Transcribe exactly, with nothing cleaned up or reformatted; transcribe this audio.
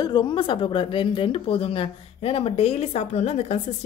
ரொம்ப சாப்பிடக்கூடாது, ரெண்டு ரெண்டு போதுங்க. ஏன்னா நம்ம டெய்லி சாப்பிடணும்ல, அந்த கன்சிஸ்டன்சி.